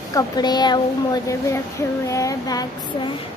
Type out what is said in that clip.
कपड़े हैं, वो मोजे भी रखे हुए हैं, बैग्स हैं।